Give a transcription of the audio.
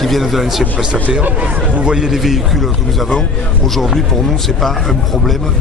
Qui viennent de l'ancien prestataire. Vous voyez les véhicules que nous avons. Aujourd'hui, pour nous, ce n'est pas un problème.